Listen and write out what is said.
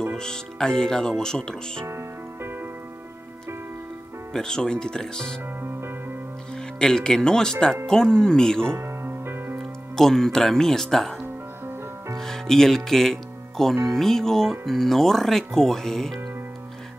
Dios ha llegado a vosotros. Verso 23. El que no está conmigo, contra mí está. Y el que conmigo no recoge,